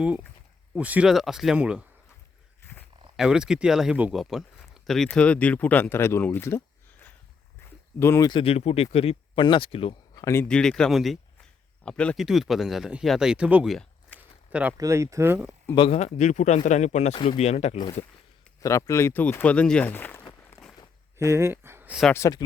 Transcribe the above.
उशिरा असल्यामुळं ॲव्हरेज किती आला हे बघू आपण. तर इथं 1.5 फूट अंतर आहे दोन ओळीतलं. दोन ओळीतलं 1.5 फूट एकरी 50 किलो आणि 1.5 एकरामध्ये आपल्याला किती उत्पादन झालं हे आता इथं बघूया. तर आपल्याला इथं बघा, 1.5 फूट अंतराने 50 किलो बियाणं टाकलं होतं. तर आपल्याला इथं उत्पादन जे आहे हे 60-60 किलो.